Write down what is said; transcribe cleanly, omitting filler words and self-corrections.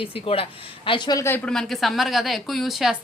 కూడా యాక్చువల్గా ఇప్పుడు మనకి సమ్మర్ కదా, ఎక్కువ యూస్ చేస్తారు.